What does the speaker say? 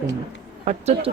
பட்டத்து.